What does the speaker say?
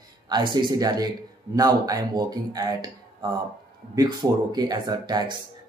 ICICI Direct. Now I am working at Big Four, okay, as a tax.